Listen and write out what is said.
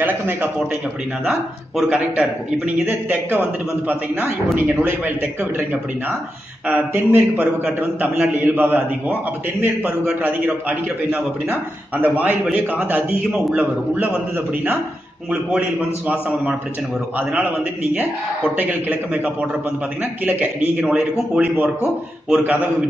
கிழக்கு மேக்கா போட்டீங்க அப்படின்னா தான் ஒரு கரெக்டாக இருக்கும். இப்போ நீங்கள் இதே தெற்க வந்துட்டு வந்து பார்த்தீங்கன்னா, இப்போ நீங்கள் நுழைவாயில் தெற்க விடுறீங்க அப்படின்னா தென்மேற்கு பருவக்காற்று வந்து தமிழ்நாட்டில் இயல்பாகவே அதிகம். அப்போ தென்மேற்கு பருவக்காற்று அடிக்கிறப்ப என்ன ஆகும் அப்படின்னா அந்த வாயில் வழியே காற்று அதிகமாக உள்ளே வரும். உள்ளே வந்தது அப்படின்னா உங்களுக்கு கோழிகளுக்கு வந்து சுவாச சம்பந்தமான பிரச்சனை வரும். அதனால வந்துட்டு நீங்க கொட்டைகள் கிழக்கு மேற்கா போடுறப்ப வந்து பாத்தீங்கன்னா கிழக்க நீங்க நுழையிருக்கும் கோழி போறக்கும் ஒரு கதவு.